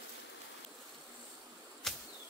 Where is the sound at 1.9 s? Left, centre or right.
Centre.